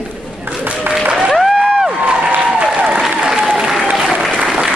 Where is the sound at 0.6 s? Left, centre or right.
Right.